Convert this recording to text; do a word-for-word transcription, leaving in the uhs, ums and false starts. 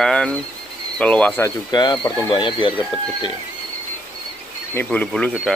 Leluasa juga pertumbuhannya biar cepat gede. Ini bulu-bulu sudah.